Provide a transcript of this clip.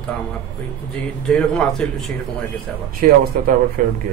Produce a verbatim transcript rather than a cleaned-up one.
আমার ওই যে যেরকম আছে সেই রকম হয়ে গেছে আবার। সেই অবস্থাতে আবার ফেরত গিয়ে।